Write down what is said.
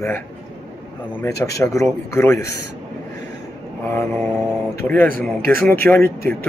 ね。めちゃくちゃグロいです。とりあえずもうゲスの極みって言って